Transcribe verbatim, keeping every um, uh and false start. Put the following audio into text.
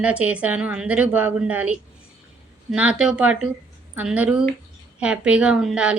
చేశాను. అందరూ బాగుండాలి, నాతో పాటు అందరూ హ్యాపీగా ఉండాలి.